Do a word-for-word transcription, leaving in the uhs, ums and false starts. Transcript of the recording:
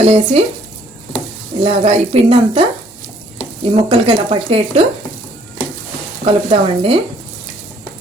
వేసి ఇలాగా ఈ పిండి అంతా ఈ ముక్కలకి ఇలా పట్టేట్టు కలుపుతామండి.